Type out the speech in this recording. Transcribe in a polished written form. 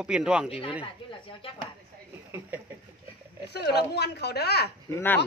ปีนท้องติ มีหลายบาทอยู่ล่ะ สิเอาจักบาท ซื้อละม่วนเขาเด้อ นั่น